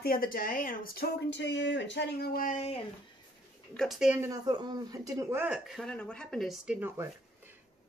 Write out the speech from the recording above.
The other day, and I was talking to you and chatting away, and got to the end and I thought, oh, it didn't work. I don't know what happened. It did not work.